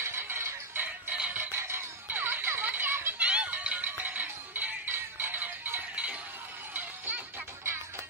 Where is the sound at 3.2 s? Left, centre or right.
Centre.